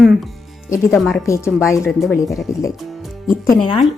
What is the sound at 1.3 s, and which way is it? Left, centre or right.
Speech, centre.